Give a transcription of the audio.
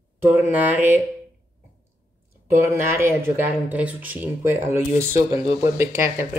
Tornare a giocare un 3 su 5 allo US Open, dove puoi beccarti al